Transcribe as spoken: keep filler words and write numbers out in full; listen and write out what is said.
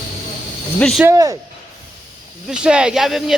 Zbyszek! Zbyszek, ja bym nie